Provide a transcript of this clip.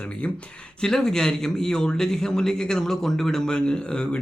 ശ്രമിക്കും. ചിലർ വിചാരിക്കും ഈ ഓൾഡ് ഏജ് ഹോമിലേക്കൊക്കെ നമ്മൾ കൊണ്ടുവിടുമ്പോൾ.